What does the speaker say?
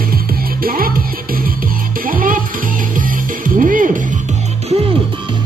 Lap. Lap. Three, two.